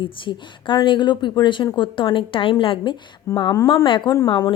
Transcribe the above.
দিচ্ছি, কারণ এগুলো প্রিপারেশন করতে অনেক টাইম লাগবে। মাম্মাম এখন মামনের।